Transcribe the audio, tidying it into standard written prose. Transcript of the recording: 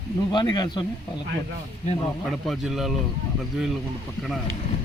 నువ్వు బాని కాదు స్వామి, వాళ్ళకు. కడప జిల్లాలో బద్వేలు పక్కన.